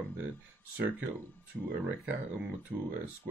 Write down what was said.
the circle to a rectangle to a square.